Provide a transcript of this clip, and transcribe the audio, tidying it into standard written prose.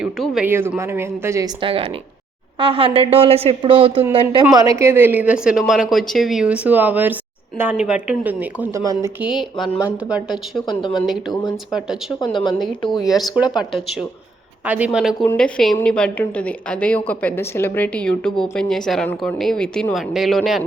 YouTube వెయ్యదు మనం ఎంత చేసినా కానీ. ఆ $100 ఎప్పుడు అవుతుందంటే మనకే తెలియదు అసలు. మనకు వచ్చే వ్యూస్, అవర్స్ దాన్ని బట్టి ఉంటుంది. కొంతమందికి 1 మంత్ పట్టొచ్చు, కొంతమందికి 2 మంత్స్ పట్టొచ్చు, కొంతమందికి 2 ఇయర్స్ కూడా పట్టొచ్చు. అది మనకు ఉండే ఫేమ్ని బట్టి ఉంటుంది. అదే ఒక పెద్ద celebrity YouTube open చేశారనుకోండి, వితిన్ 1 డేలోనే.